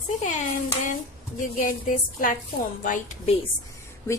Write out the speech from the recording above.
And then you get this platform white base, which